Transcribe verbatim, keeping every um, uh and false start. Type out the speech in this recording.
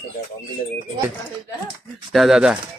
Dah, dah, dah.